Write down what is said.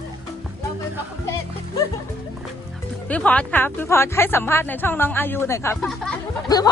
เราเป็นมัคคุเทศก์ พี่พอสครับ พี่พอสให้สัมภาษณ์ในช่องน้องอายุหน่อยครับ พี่พ